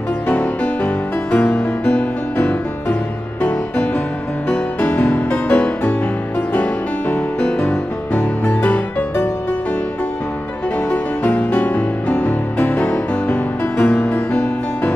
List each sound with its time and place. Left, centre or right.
0.3 s music: centre
10.9 s music: centre